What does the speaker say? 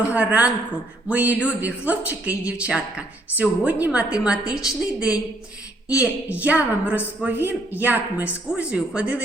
Ранку, мої любі хлопчики і дівчатка. Сьогодні математичний день. І я вам розповім, як ми з Кузею ходили.